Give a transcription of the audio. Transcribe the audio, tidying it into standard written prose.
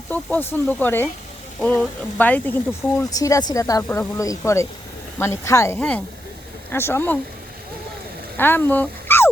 তো পছন্দ করে ও বাড়িতে কিন্তু ফুল ছিঁড়া ছিঁড়া তারপরে হলো ই করে, মানে খায়। হ্যাঁ আসো আম্মু, আম্মু।